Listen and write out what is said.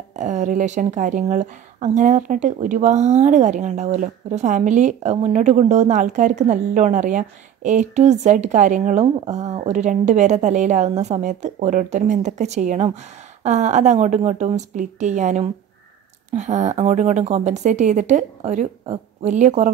Relation കാര്യങ്ങൾ, അങ്ങനെ പറഞ്ഞിട്ട് ഒരുപാട് കാര്യങ്ങളുണ്ടാവുമല്ലോ. ഒരു ഫാമിലി മുന്നോട്ട് കൊണ്ടുപോകുന്ന ആൾക്കാർക്ക് നല്ലോണം അറിയാം A to Z കാര്യങ്ങളും ഒരു രണ്ട് പേരെ തലയിലാവുന്ന സമയത്ത് ഓരോരുത്തരും എന്തൊക്കെ ചെയ്യണം, അതങ്ങോട്ടും ഇങ്ങോട്ടും സ്പ്ലിറ്റ് ചെയ്യാനും അങ്ങോട്ടും ഇങ്ങോട്ടും കോമ്പൻസേറ്റ് ചെയ്തിട്ട് ഒരു വലിയ കുറവ്.